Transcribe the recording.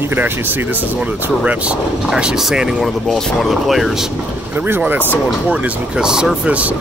You can actually see this is one of the tour reps actually sanding one of the balls from one of the players. And the reason why that's so important is because surface